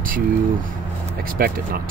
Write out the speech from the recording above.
to expect it not